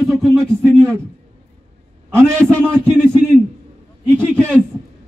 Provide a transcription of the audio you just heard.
Sokulmak isteniyor. Anayasa Mahkemesi'nin iki kez